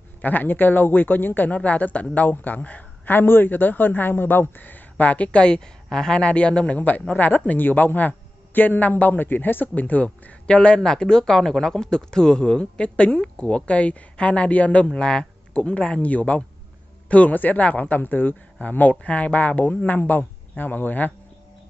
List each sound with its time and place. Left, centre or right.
0.2 s speech: left